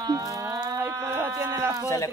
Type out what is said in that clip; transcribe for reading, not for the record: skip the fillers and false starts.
Ay, por eso tiene la foto.